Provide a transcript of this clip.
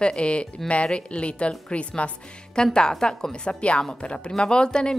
e Merry Little Christmas, cantata, come sappiamo, per la prima volta nel